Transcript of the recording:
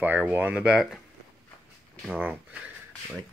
Firewall in the back. Like